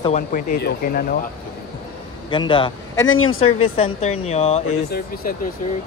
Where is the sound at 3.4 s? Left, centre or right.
Centre.